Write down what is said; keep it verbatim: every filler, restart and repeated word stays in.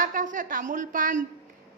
আছে তামোল পাণ।